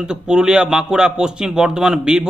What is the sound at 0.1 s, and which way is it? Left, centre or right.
A man's voice, right.